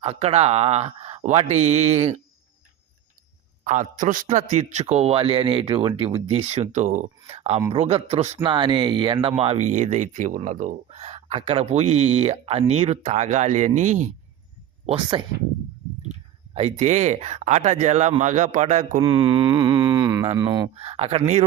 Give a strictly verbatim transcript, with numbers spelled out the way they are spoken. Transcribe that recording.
అక్కడ వాటి ఆ తృష్ణ తీర్చుకోవాలి అనేటువంటి ఉద్దేశంతో ఆ మృగ తృష్ణ అనే ఎండమావి ఏదైతే ఉన్నదో అక్కడ పోయి ఆ నీరు తాగాలి అని వస్తాయి. అయితే అటజల మగపడకున్నను అక్కడ నీరు.